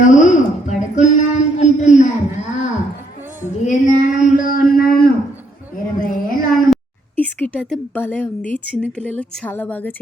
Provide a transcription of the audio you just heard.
పడుకున్నా అనుకుంటున్నారా? సూర్యజ్ఞానంలో ఉన్నాను. 20 ఏళ్ళ. ఈ స్కిట్ అయితే భలే ఉంది. చిన్నపిల్లలు చాలా బాగా.